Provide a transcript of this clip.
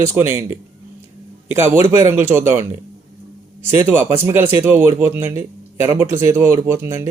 చేసుకొని వేయండి. ఇక ఓడిపోయే రంగులు చూద్దామండి. సేతువ, పసిమికల సేతువ ఓడిపోతుందండి. ఎర్రబొట్ల సేతువ ఓడిపోతుందండి.